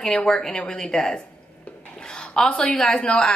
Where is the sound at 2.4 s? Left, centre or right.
Centre.